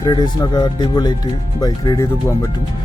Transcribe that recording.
റൈഡേഴ്സിനൊക്കെ അടിപൊളിയായിട്ട് bike ride ചെയ്ത് പോകാൻ പറ്റും.